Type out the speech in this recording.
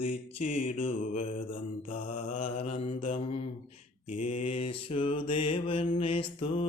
സ്തുതിച്ചിടുവതെന്താനന്ദം, യേശുദേവനെ.